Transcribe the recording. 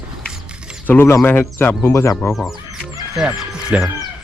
สรุปแล้วแม่ให้จับคุณประจับเขาขอ แซ่บ เดี๋ยว